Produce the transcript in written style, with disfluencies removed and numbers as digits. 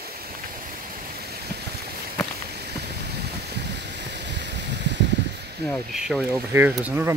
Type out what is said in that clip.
Now I'll just show you over here, there's another